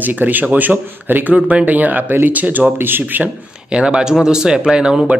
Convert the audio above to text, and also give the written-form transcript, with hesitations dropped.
કરી શકો છો. રિક્રુટમેન્ટ અહીંયા આપેલી છે, જોબ ડિસ્ક્રિપ્શન. એના બાજુમાં દોસ્તો, એપ્લાય નાઉનું.